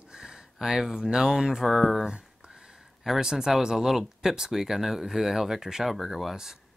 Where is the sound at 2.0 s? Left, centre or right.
Centre.